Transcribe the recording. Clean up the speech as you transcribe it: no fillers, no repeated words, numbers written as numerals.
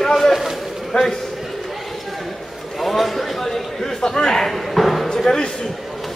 Peace. Take it easy.